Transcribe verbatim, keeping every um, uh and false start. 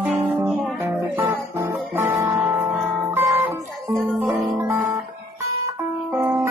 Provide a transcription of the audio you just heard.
(no speech)